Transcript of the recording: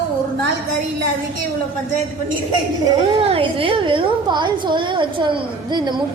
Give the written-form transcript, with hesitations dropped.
ஒரு நாள் கறி இல்லாததுக்கே இவ்வளோ பஞ்சாயத்து பண்ணிருக்காங்க. இதுவே வெறும் பால் சோறு வச்சோம். இது இந்த.